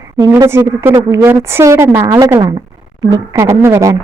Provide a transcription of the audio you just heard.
നിങ്ങളുടെ ജീവിതത്തിലെ ഉയർച്ചയുടെ നാളുകളാണ് ഇനി കടന്നു വരാൻ.